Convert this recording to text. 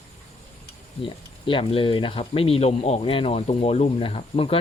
เนี่ยแหลมเลยนะครับ ไม่มีลมออกแน่นอนตรง volume นะครับ มันก็